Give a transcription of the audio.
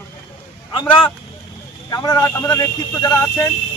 আমরা নেতৃত্ব যারা আছেন।